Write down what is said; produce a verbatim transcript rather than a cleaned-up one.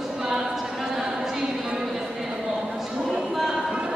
は力のあるチームということですけれども、勝因はどんな